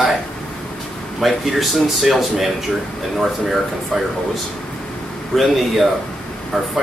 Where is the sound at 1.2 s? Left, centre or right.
Centre.